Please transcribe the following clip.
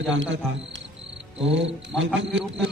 जानता था। तो मलखम्ब के रूप में।